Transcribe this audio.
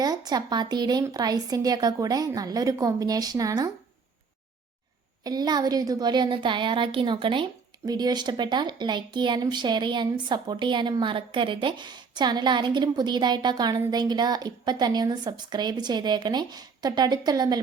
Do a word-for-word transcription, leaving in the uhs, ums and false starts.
ചപ്പാത്തിയുടെയും റൈസിന്റെയൊക്കെ കൂടെ നല്ലൊരു കോമ്പിനേഷനാണ്. എല്ലാവരും ഇതുപോലെ ഒന്ന് തയ്യാറാക്കി നോക്കണേ. വീഡിയോ ഇഷ്ടപ്പെട്ടാൽ ലൈക്ക് ചെയ്യാനും ഷെയർ ചെയ്യാനും സപ്പോർട്ട് ചെയ്യാനും മറക്കരുത്. ചാനൽ ആരെങ്കിലും പുതിയതായിട്ടാണ് കാണുന്നതെങ്കിൽ ഇപ്പം തന്നെ ഒന്ന് സബ്സ്ക്രൈബ് ചെയ്തേക്കണേ. തൊട്ടടുത്തുള്ള ബെൽ.